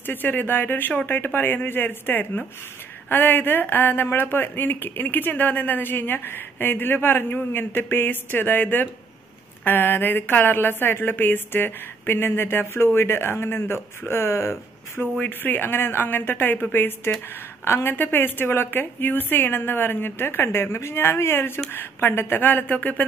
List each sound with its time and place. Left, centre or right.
0.0 s speech: left
15.1 s speech: left